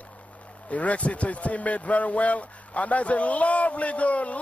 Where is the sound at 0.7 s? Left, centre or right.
Left.